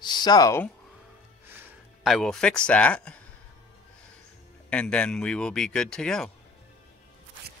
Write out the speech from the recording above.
So I will fix that, and then we will be good to go.